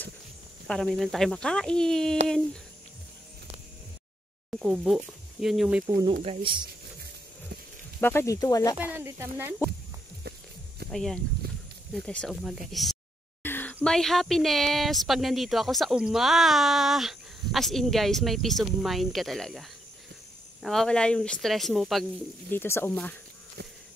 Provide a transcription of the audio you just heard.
Para may meron tayo makain. Kubo. Yun yung may puno, guys. Bakit dito wala? Ayan. Nantay sa uma, guys. My happiness pag nandito ako sa uma. As in, guys, may peace of mind ka talaga. Nawawala yung stress mo pag dito sa uma.